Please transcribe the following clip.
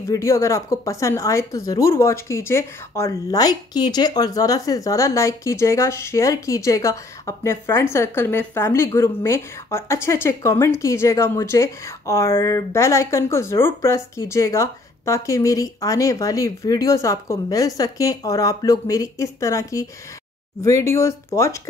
Video अगर आपको पसंद आए तो ज़रूर वॉच कीजिए और लाइक कीजिए और ज़्यादा से ज़्यादा लाइक कीजिएगा, शेयर कीजिएगा अपने फ्रेंड सर्कल में, फैमिली ग्रुप में, और अच्छे अच्छे कमेंट कीजिएगा मुझे, और बेल आइकन को ज़रूर प्रेस कीजिएगा ताकि मेरी आने वाली वीडियोस आपको मिल सकें और आप लोग मेरी इस तरह की वीडियोस वॉच।